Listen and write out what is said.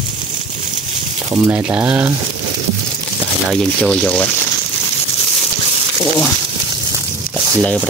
ធំណែតាតែឥឡូវយើងចូលយកហើយអូទឹកលើ។